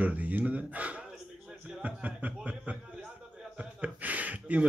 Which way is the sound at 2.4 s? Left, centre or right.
Centre.